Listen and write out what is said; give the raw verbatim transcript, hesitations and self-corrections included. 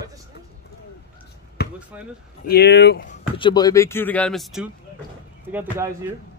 It looks slanted. You. It's your boy Big Q, the guy Mister Toot. We got the guys here.